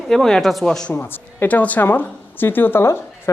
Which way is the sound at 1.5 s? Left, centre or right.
Left.